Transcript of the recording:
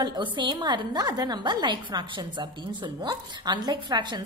சேமா இருந்தா அதை நம்ம லைக் ஃப்ராக்ஷன்ஸ் அப்படின்னு சொல்லுவோம். Unlike fractions.